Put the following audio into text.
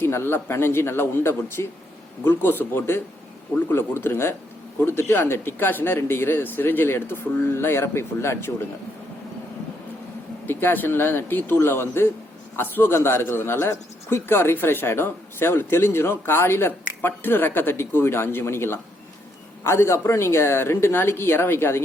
நல்லா பிணைஞ்சி நல்லா உண்டை பிடிச்சி குளுக்கோஸ் போட்டு உள்ளுக்குள்ளே கொடுத்துருங்க. கொடுத்துட்டு அந்த டிக்காஷனை 2 சிரிஞ்சில் எடுத்து ஃபுல்லாக இறப்பை ஃபுல்லாக அடிச்சு விடுங்க. டிக்காஷனில் டீ தூளில் வந்து அஸ்வகந்தா இருக்கிறதுனால குயிக்காக ரீஃப்ரெஷ் ஆகிடும், சேவல் தெளிஞ்சிரும். காலையில் பட்டுன்னு ரெக்க தட்டி கூவிடும் 5 மணிக்கெல்லாம். அதுக்கப்புறம் நீங்கள் 2 நாளைக்கு இற வைக்காதீங்க.